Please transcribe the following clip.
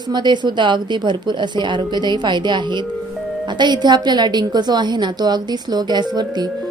मध्ये सुद्धा अगदी भरपूर असे आरोग्यदायी फायदे आहेत. आता इथे आपल्याला डिंक जो आहे ना तो अगदी स्लो गॅसवरती.